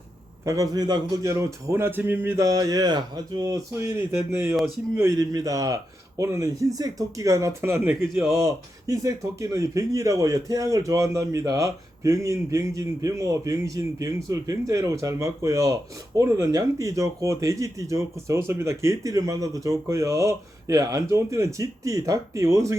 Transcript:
반갑습니다. 구독자 여러분, 좋은 아침입니다. 예, 아주 수요일이 됐네요. 신묘일입니다. 오늘은 흰색 토끼가 나타났네. 그죠? 흰색 토끼는 병이라고, 예, 태양을 좋아한답니다. 병인, 병진, 병오, 병신, 병술, 병자이라고 잘 맞고요. 오늘은 양띠 좋고 돼지띠 좋고 좋습니다. 개띠를 만나도 좋고요. 예, 안 좋은 띠는 쥐띠, 닭띠, 원숭이.